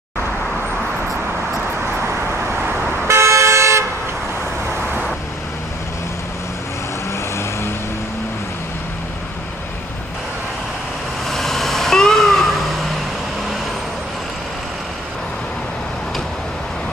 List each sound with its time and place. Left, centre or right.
3.1 s vehicle: right
11.2 s vehicle: centre